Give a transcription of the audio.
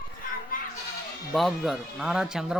బాబు గారు, నారా చంద్ర.